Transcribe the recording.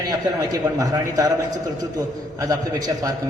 आपल्याला माहिती आहे, पण महाराणी ताराबाईंचं कर्तृत्व आज आपल्यापेक्षा फार कमी.